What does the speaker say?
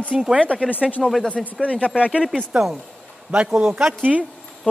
150, aquele 190 a 150, a gente vai pegar aquele pistão, vai colocar aqui.